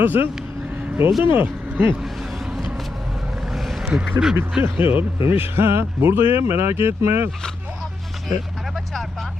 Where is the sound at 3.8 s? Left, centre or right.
Right.